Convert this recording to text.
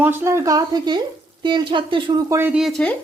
মশলার গা থেকে তেল ছাড়তে শুরু করে দিয়েছে।